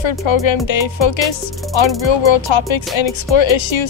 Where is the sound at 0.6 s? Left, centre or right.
Left.